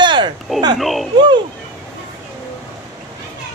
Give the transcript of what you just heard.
There! Oh no! Woo!